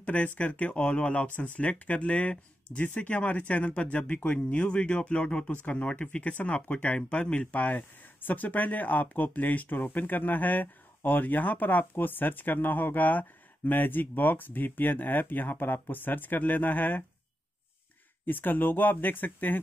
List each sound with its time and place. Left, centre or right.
0.0 s speech: left
18.2 s speech: left